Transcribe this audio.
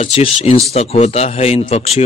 25 inch तक होता है। इन पक्षियों।